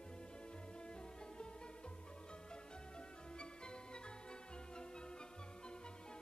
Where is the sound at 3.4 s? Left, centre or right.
Left.